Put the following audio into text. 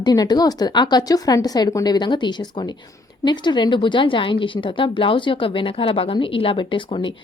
అద్దినట్టుగా వస్తుంది. ఆ ఖర్చు ఫ్రంట్ సైడ్కు ఉండే విధంగా తీసేసుకోండి. నెక్స్ట్ రెండు భుజాలు జాయిన్ చేసిన తర్వాత బ్లౌజ్ యొక్క వెనకాల భాగంని ఇలా పెట్టేసుకోండి.